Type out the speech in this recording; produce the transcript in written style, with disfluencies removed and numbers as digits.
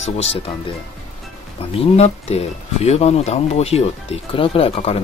過ごしてたんで、みんなって冬場の暖房費用っていくらぐらいかかる。